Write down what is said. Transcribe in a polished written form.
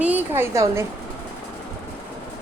খাই তাহলে।